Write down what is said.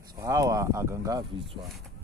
So hawa aganga vitswa.